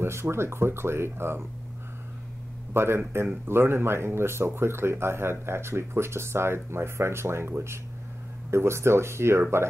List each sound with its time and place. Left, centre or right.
0.0 s speech: right
2.7 s speech: right